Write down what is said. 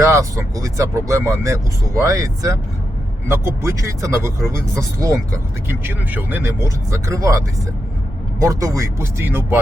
Часом, коли ця проблема не усувається, накопичується на вихрових заслонках, таким чином, що вони не можуть закриватися. Бортовий постійно